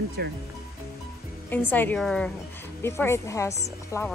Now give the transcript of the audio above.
Inside your, before it has flower.